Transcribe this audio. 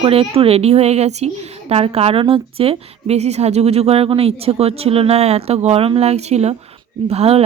করে একটু রেডি হয়ে গেছি। তার কারণ হচ্ছে বেশি সাজুগুজু করার কোনো ইচ্ছে করছিল না, এত গরম লাগছিল, ভালো।